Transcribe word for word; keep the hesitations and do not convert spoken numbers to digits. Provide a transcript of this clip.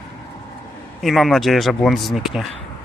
I mam nadzieję, że błąd zniknie.